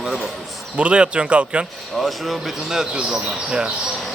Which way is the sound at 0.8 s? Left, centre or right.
Centre.